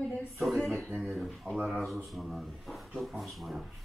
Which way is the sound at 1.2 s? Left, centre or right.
Centre.